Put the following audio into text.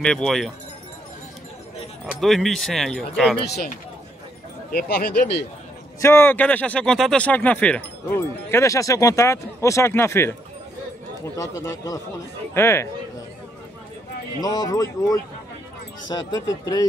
Meio boa aí, ó. A 2.100 aí, ó. A 2.100. É pra vender mesmo. Senhor quer deixar seu contato ou só aqui na feira? Oi. Quer deixar seu contato ou só aqui na feira? O contato é do telefone, né? É. 988 73.